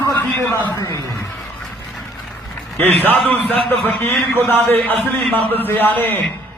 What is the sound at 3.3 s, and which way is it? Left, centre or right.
A man's voice, left.